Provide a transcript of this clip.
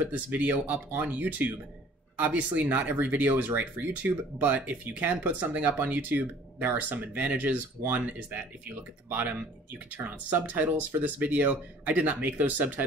Put this video up on YouTube. Obviously, not every video is right for YouTube, but if you can put something up on YouTube, there are some advantages. One is that if you look at the bottom, you can turn on subtitles for this video. I did not make those subtitles.